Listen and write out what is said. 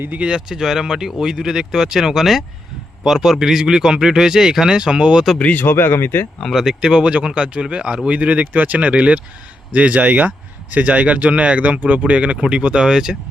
এইদিকে যাচ্ছে জয়রামবাটি, ওই দূরে দেখতে পাচ্ছেন ওখানে পরপর ব্রিজগুলি কমপ্লিট হয়েছে। এখানে সম্ভবত ব্রিজ হবে আগামীতে, আমরা দেখতে পাবো যখন কাজ চলবে। আর ওই দূরে দেখতে পাচ্ছেন রেলের যে জায়গা, সে জায়গার জন্য একদম পুরোপুরি এখানে খুঁটি পোতা হয়েছে।